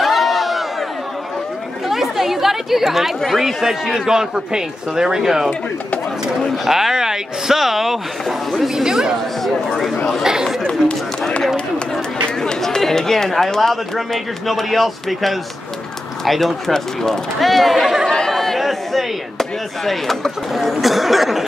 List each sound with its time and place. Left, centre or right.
0.0 s a sound: centre
1.9 s chatter: centre
3.6 s speech: centre
6.6 s speech: centre
9.4 s speech: centre
10.2 s speech: centre
10.7 s speech: left
12.4 s speech: centre
17.4 s speech: centre